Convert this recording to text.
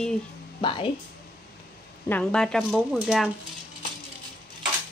7, nặng 340 g.